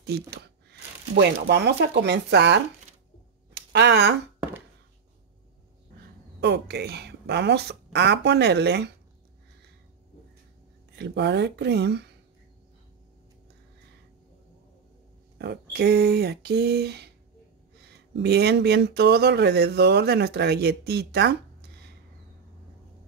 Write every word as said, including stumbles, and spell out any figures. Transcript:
Bueno, vamos a comenzar a... Ok, vamos a ponerle el buttercream. Ok, aquí. Bien, bien todo alrededor de nuestra galletita.